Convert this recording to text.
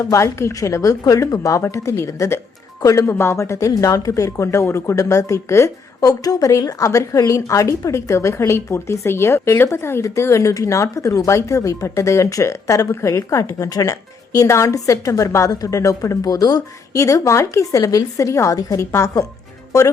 வாழ்க்கை செலவு கொழும்பு மாவட்டத்தில் இருந்தது. கொழும்பு மாவட்டத்தில் 4 பேர் கொண்ட ஒரு குடும்பத்திற்கு அக்டோபரில் அவர்களின் அடிப்படை தேவைகளை பூர்த்தி செய்ய 70,840 ரூபாய் தேவைப்பட்டது என்று தரவுகள் காட்டுகின்றன. இந்த ஆண்டு செப்டம்பர் மாதத்துடன் ஒப்பிடும்போது இது வாழ்க்கை செலவில் சிறிய அதிகரிப்பாகும். ஒரு